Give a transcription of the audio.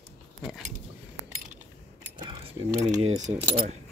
Yeah. It's been many years since I